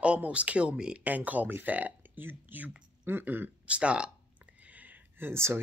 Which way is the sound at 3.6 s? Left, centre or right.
Right.